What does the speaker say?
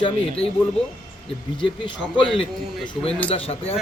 আমি এটাই বলবো যে বিজেপির সকল নেতৃত্ব শুভেন্দুদার সাথে।